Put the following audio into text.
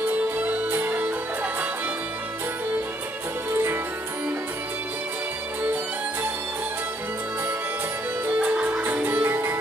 (no speech)